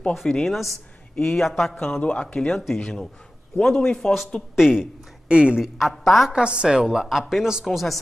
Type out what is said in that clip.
Porfirinas e atacando aquele antígeno. Quando o linfócito T ele ataca a célula apenas com os